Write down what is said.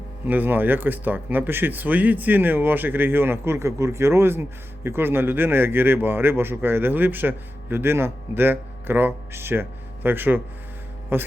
Не знаю, якось так. Напишіть свої ціни у ваших регіонах, курка курки рознь, і кожна людина, як і риба. Риба шукає де глибше, людина де краще. Так що. А